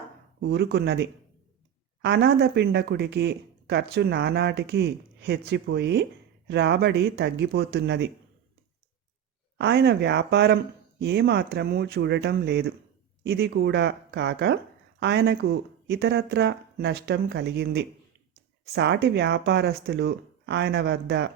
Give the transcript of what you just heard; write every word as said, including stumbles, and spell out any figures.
ఊరుకున్నది. అనాథ పిండకుడికి ఖర్చు నానాటికి హెచ్చిపోయి రాబడి తగ్గిపోతున్నది. ఆయన వ్యాపారం ఏమాత్రమూ చూడటం లేదు. ఇది కూడా కాక ఆయనకు ఇతరత్రా నష్టం కలిగింది. సాటి వ్యాపారస్తులు ఆయన వద్ద.